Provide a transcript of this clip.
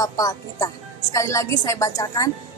Bapa kita. Sekali lagi saya bacakan.